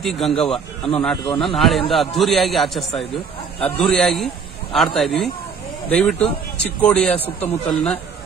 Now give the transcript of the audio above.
ಗಂಗವ್ವ ಅನ್ನೋ ನಾಟಕವನ್ನ ನಾಳೆಯಿಂದ ಅದ್ದೂರಿಯಾಗಿ ಆಚರಿಸ್ತಾ ಇದ್ವಿ, ಅದ್ದೂರಿಯಾಗಿ ಆಡ್ತಾ ಇದೀವಿ. ದಯವಿಟ್ಟು ಚಿಕ್ಕೋಡಿಯ ಸುತ್ತಮುತ್ತಲಿನ.